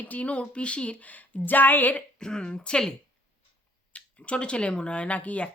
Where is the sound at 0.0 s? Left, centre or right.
Left.